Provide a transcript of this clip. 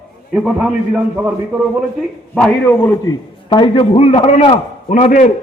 এ কথা আমি বিধানসভার ভিতরেও বলেছি, বাহিরেও বলেছি। তাই যে ভুল ধারণা ওনাদের।